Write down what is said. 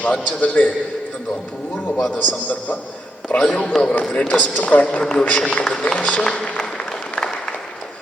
ರಾಜ್ಯದಲ್ಲೇ ಇದೊಂದು ಅಪೂರ್ವವಾದ ಸಂದರ್ಭ. ಪ್ರಾಯೋಗ ಅವರ greatest contribution to the nation.